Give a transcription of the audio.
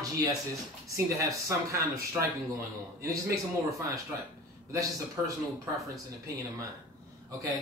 GSs seem to have some kind of striping going on, and it just makes a more refined stripe. But that's just a personal preference and opinion of mine. Okay.